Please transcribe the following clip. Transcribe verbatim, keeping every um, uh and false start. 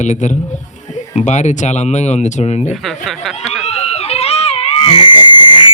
ఇద్దరు భార్య చాలా అందంగా ఉంది చూడండి.